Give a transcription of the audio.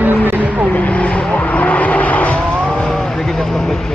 Der geht jetzt komplett.